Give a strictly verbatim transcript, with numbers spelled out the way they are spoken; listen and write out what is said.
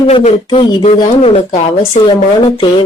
வாழ்வதற்கு இதுதான் உனக்கு அவசியமான தேவை.